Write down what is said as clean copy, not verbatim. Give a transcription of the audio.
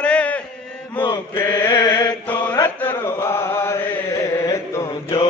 مون کي ٿو رت روئاري، تنهنجو۔